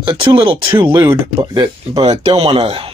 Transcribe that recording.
Too little, too lewd, but don't want to.